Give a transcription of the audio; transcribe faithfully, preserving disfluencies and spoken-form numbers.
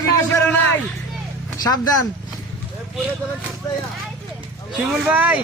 করো না, সাবধান। শিমুল ভাই।